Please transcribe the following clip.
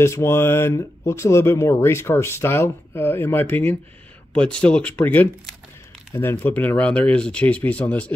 This one looks a little bit more race car style, in my opinion, but still looks pretty good. And then flipping it around, there is a chase piece on this.